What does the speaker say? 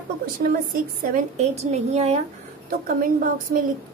आपको question number 6, 7, 8 नहीं आया तो कमेंट बॉक्स में लिख।